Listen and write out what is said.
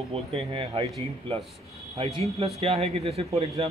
बोलते हैं hygiene plus. Hygiene plus क्या है कि जैसे फॉर एग्जांपल।